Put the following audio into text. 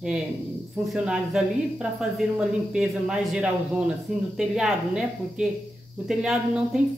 funcionários ali para fazer uma limpeza mais geralzona, assim, no telhado, né? Porque o telhado não tem